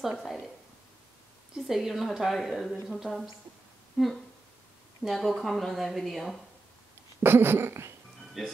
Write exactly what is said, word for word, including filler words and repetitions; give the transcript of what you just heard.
So excited. She said you don't know how tired I get sometimes. Hmm. Now go comment on that video. Yes.